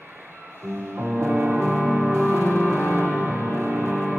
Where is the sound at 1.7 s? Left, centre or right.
Centre.